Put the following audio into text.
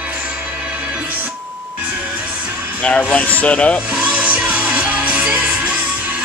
Now everything's set up.